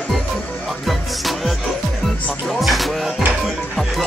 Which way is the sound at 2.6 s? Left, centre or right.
Centre.